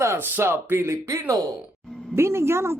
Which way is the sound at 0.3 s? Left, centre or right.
Right.